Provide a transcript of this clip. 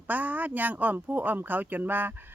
ป๊าดย่างอ้อมภูอ้อมเขาจนว่า